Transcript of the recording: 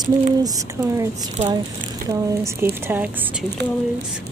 Christmas cards, $5. Gift tags, $2.